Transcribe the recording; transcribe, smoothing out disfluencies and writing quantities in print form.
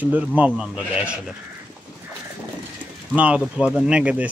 Malla da dəyişilir. Nağdı pula da nə qədər.